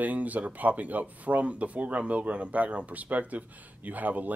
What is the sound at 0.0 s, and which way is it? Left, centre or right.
Speech, right.